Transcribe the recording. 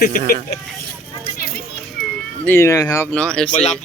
นะฮะ นี่นะครับเนาะ FC